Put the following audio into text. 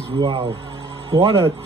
Wow. What a